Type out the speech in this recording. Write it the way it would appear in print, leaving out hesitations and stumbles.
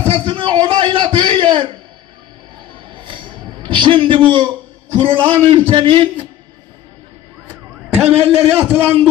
Anayasasını onayladığı yer. Şimdi bu kurulan ülkenin temelleri atılan bu